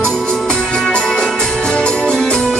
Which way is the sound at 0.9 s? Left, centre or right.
Centre.